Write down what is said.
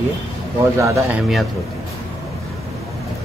बहुत ज़्यादा अहमियत होती है।